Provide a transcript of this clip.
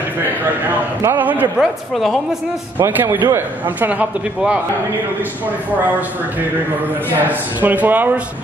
Right now. Not 100 breads for the homelessness? When can we do it? I'm trying to help the people out. We need at least 24 hours for a catering order that size. 24 hours?